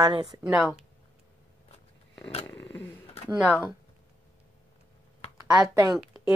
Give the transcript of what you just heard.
Honest, no. No. I think